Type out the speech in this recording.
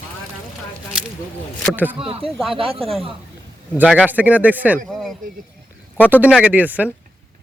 করতেছেন? জায়গা আছে না। জায়গা আসছে কিনা দেখছেন? কতদিন আগে দিয়েছেন?